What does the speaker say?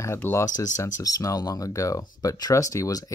Had lost his sense of smell long ago, but Trusty was